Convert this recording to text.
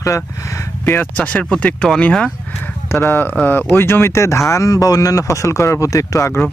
পেঁয়াজ চাষের প্রতি একটু অনীহা, তারা ওই জমিতে ধান বা অন্যান্য ফসল করার প্রতি একটু আগ্রহ।